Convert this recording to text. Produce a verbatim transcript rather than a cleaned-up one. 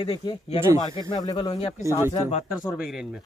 ये देखिए, ये अगर जी मार्केट में अवेलेबल होंगे आपकी सात हज़ार ये देखिए बहत्तर सौ रुपये की रेंज में।